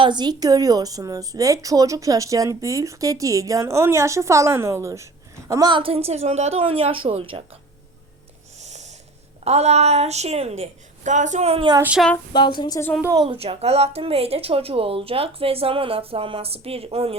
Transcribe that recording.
Gazi'yi görüyorsunuz ve çocuk yaş, yani büyük de değil, yani 10 yaşı falan olur. Ama 6. sezonda da 10 yaş olacak. Ala şimdi Gazi 10 yaşa 6. sezonda olacak. Alaaddin Bey de çocuğu olacak ve zaman atlaması bir 10.